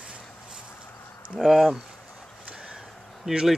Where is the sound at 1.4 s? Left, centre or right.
Centre.